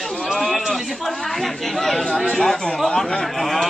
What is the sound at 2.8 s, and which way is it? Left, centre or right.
Speech, left.